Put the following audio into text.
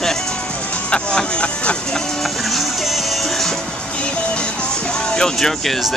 The old joke is